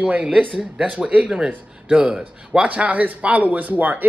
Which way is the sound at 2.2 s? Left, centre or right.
Right.